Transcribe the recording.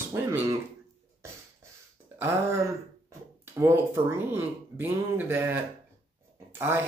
Swimming, well, for me, being that I